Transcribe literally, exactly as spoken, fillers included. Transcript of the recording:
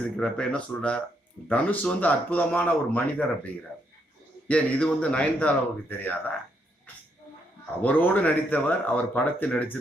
இருக்கிறப்ப என்ன சொல்றார்? தனுஷ் வந்து அற்புதமான ஒரு மனிதர் அப்படிங்கிறார். ஏன் இது வந்து நயன்தாராவுக்கு தெரியாதா? அவரோடு நடித்தவர், அவர் படத்தில் நடிச்சிருக்கிறார்.